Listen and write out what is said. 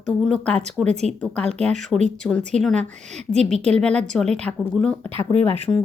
কতগুলো কাজ করেছি, তো কালকে আর শরীর চলছিল না যে বিকেলবেলার জলে ঠাকুরের বাসন।